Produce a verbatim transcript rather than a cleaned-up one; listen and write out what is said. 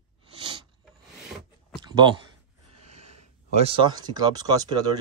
Bom, olha só, tem que ir lá buscar o aspirador de